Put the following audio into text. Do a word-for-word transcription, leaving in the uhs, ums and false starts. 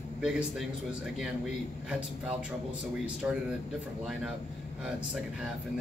Biggest things was, again, we had some foul trouble, so we started a different lineup uh, the second half, and